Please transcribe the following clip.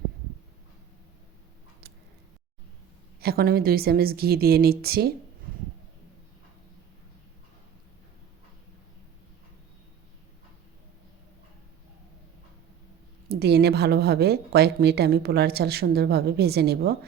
এখন আমি 2 চামচ ঘি দিয়ে নিচ্ছি। দিয়ে নিয়ে ভালোভাবে কয়েক মিনিট আমি পোলার চাল সুন্দরভাবে ভেজে নেব।